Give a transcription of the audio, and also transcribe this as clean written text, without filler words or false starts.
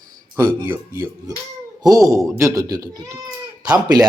हो, यो यो यो. हो हो, देतो देतो देतो. थांब पिल्या.